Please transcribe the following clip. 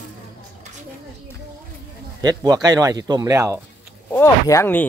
เห็ดปวกไก่น้อยที่ต้มแล้ว โอ้ แผงนี่